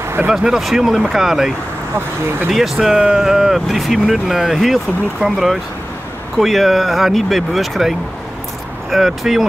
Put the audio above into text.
Het was net of ze helemaal in elkaar leek. Och jeetje. De eerste 3, 4 minuten heel veel bloed kwam eruit. Kon je haar niet bij bewust krijgen. Twee jongens.